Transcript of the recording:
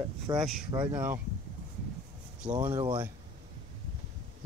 Fresh right now. Blowing it away.